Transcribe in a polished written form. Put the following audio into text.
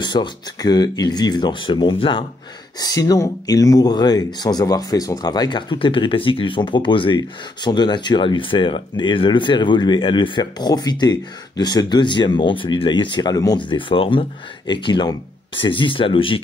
Sorte qu'il vive dans ce monde-là, sinon il mourrait sans avoir fait son travail, car toutes les péripéties qui lui sont proposées sont de nature à lui faire, et à le faire évoluer, à lui faire profiter de ce deuxième monde, celui de la Yetzira, le monde des formes, et qu'il en saisisse la logique.